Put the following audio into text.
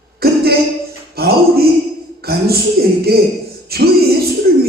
근데 바울이 간수에게 주 예수를